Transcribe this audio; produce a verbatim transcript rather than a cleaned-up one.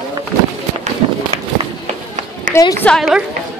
There's Tyler.